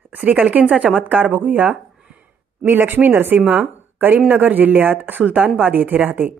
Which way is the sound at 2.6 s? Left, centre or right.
Right.